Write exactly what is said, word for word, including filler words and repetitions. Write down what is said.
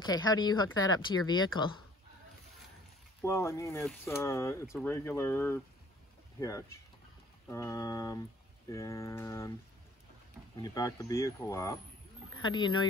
Okay, how do you hook that up to your vehicle? Well, I mean, it's uh, it's a regular hitch, um, and when you back the vehicle up, How do you know